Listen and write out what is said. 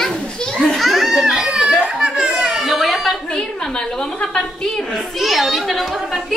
Lo voy a partir, mamá, lo vamos a partir. Sí, ahorita lo vamos a partir.